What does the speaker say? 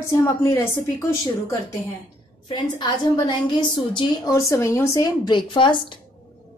से हम अपनी रेसिपी को शुरू करते हैं। फ्रेंड्स, आज हम बनाएंगे सूजी और सेवइयों से ब्रेकफास्ट।